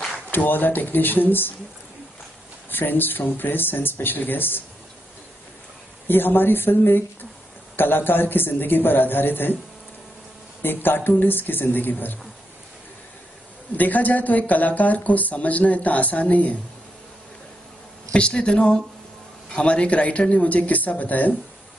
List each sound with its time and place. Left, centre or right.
0.3 s speech: left
2.7 s speech: left
6.0 s a man's voice: left
10.6 s a man's voice: left
13.7 s speech: left
18.1 s speech: centre; by 21.4 s left